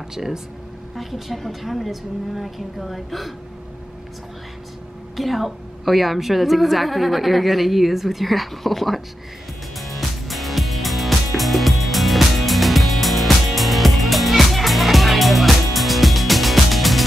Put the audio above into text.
Is. I can check what time it is and then I can go like, school ends, get out. Oh yeah, I'm sure that's exactly what you're gonna use with your Apple Watch.